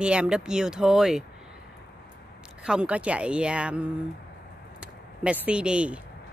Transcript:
BMW thôi, không có chạy Mercedes.